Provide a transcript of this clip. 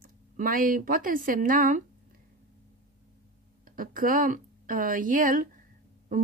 Mai poate însemna că el